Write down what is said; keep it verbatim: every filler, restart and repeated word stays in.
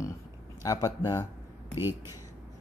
Apat na biik.